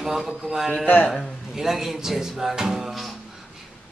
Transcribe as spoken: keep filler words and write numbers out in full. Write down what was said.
Pag kumana Kita. Ilang inches bago.